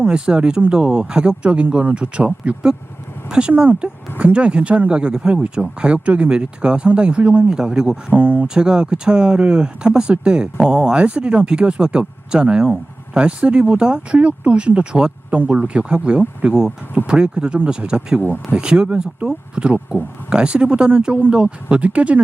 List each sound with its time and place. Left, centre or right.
0.0 s speech: centre
3.5 s speech: right; by 7.9 s centre
8.1 s speech: right
8.4 s speech: centre